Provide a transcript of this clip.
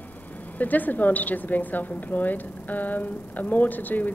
The disadvantages of being self-employed are more to do with